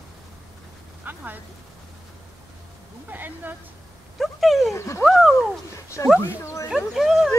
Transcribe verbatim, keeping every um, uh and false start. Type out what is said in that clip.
Anhalten. Übung beendet. Tutti! Woo!